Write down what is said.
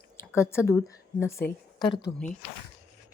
कच्चं दूध नसेल तर तुम्ही.